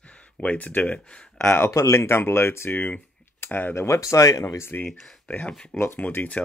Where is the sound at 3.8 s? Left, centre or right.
Left.